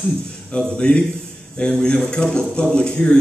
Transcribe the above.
Of the meeting, and we have a couple of public hearings.